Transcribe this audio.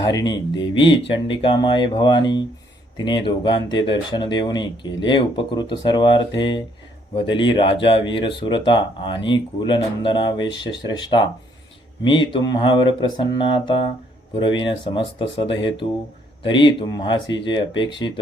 धारिणी देवी चंडिका माये भवानी. तिने दोघांते दर्शन देऊनी केले उपकृत सर्वार्थे. वदली राजा वीर सुरता आणि कुलनंदना वैश्यश्रेष्ठा, मी तुम्हावर प्रसन्न आता पुरवीन समस्त सदहेतू. तरी तुम्हासी जे अपेक्षित.